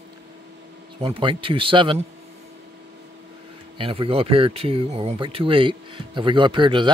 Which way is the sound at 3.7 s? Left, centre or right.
Right.